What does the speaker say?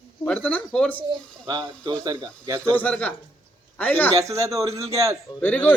वाढतं ना फोर्स? तो सारखा गॅस. तो सारखा आहे का? गॅसच आहे तो, original gas. Very good.